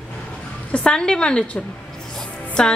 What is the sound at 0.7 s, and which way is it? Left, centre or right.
A woman's voice, centre.